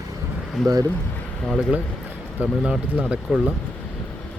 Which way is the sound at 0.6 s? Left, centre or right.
Right.